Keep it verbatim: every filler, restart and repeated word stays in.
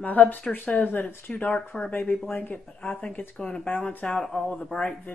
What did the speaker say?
My hubster says that it's too dark for a baby blanket, but I think it's going to balance out all the bright, vivid.